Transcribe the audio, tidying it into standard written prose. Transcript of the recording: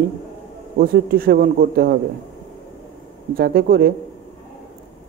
ওষুধটি সেবন করতে হবে, যাতে করে।